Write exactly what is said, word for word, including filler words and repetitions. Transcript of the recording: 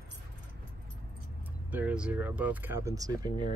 There is your above cabin sleeping area.